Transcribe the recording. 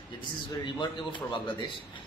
This is very remarkable for Bangladesh.